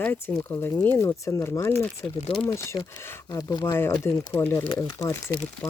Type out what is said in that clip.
Інколи ні. Ну, це нормально, це відомо, що буває один колір партія від.